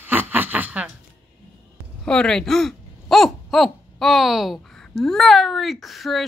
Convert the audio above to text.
Ha ha ha ha. Alright. Oh, ho, ho! Merry Christmas!